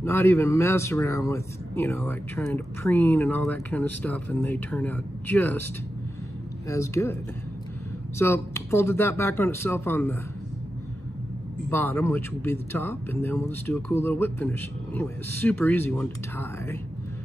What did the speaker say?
Not even mess around with, you know, like trying to preen and all that kind of stuff, and they turn out just as good. So folded that back on itself on the bottom, which will be the top, and then we'll just do a cool little whip finish. Anyway, a super easy one to tie.